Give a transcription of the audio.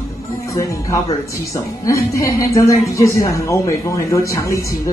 所以你 cover 了7首。对。这张专辑的确是很欧美风，很多强力情歌。